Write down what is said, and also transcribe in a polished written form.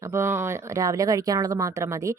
അപ്പോൾ രാവിലെ കഴിക്കാനുള്ളത് മാത്രം മതി.